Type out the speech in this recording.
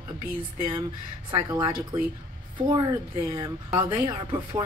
Abuse them psychologically for them while they are performing.